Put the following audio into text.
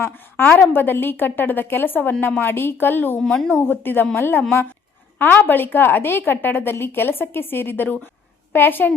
ಆರಂಭದಲ್ಲಿ ಕಟ್ಟಡದ ಕೆಲಸವನ್ನ ಮಾಡಿ ಕಲ್ಲು ಮಣ್ಣು ಹೊತ್ತಿದ ಮಲ್ಲಮ್ಮ ಆ ಬಳಿಕ ಅದೇ ಕಟ್ಟಡದಲ್ಲಿ ಕೆಲಸಕ್ಕೆ ಸೇರಿದರು. ಫ್ಯಾಷನ್.